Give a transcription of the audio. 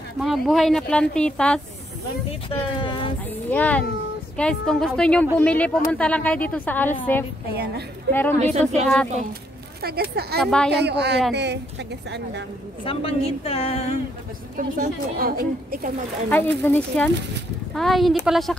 Mga buhay na plantitas. Plantitas. Ayan. Guys, kung gusto nyo bumili, pumunta lang kayo dito sa Alsef. Ayan na. Meron dito si ate. Taga saan kayo, Kabayan po yan. ate? Taga saan lang? Sampaguita. Taga saan po? Oh, ikaw mag ano. Ay, Indonesian. Ay, hindi pala siya.